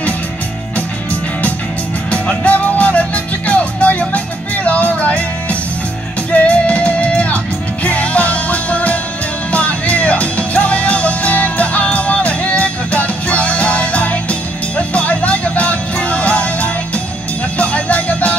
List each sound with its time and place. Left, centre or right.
2.0 s music: left